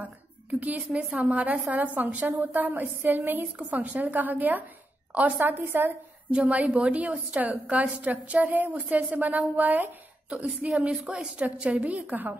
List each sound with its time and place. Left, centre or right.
0.0 s a woman's voice: right
5.5 s a woman's voice: right
6.3 s a woman's voice: right